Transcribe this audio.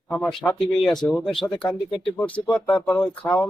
আমার সাথী ভাই আছে, ওদের সাথে কান্দি কাটি পড়ছি পর তারপর ওই খাওয়ান।